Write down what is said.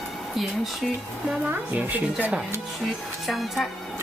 芫荽，妈妈，芫荽菜，芫荽香菜。